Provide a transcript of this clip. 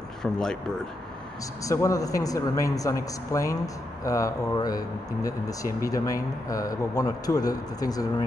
from LiteBIRD. So one of the things that remains unexplained, in the CMB domain, well, one or two of the things that remain